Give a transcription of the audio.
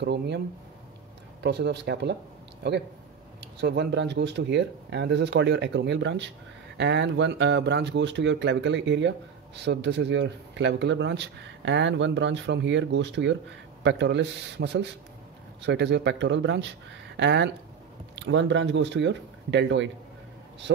Acromion process of scapula. Okay, so one branch goes to here, and this is called your acromial branch, and one branch goes to your clavicular area, so this is your clavicular branch, and one branch from here goes to your pectoralis muscles, so it is your pectoral branch, and one branch goes to your deltoid. So